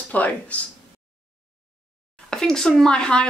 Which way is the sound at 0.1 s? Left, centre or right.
Left.